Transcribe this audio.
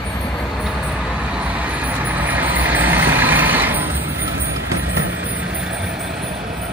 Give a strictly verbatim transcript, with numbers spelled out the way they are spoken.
(no speech)